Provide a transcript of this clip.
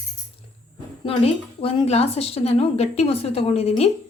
ನೋಡಿ, ಒಂದು ಗ್ಲಾಸಷ್ಟು ನಾನು ಗಟ್ಟಿ ಮೊಸರು ತೊಗೊಂಡಿದ್ದೀನಿ.